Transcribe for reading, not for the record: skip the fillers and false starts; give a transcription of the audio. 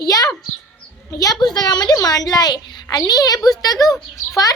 या पुस्तकामध्ये मांडलं आहे आणि हे पुस्तक फार.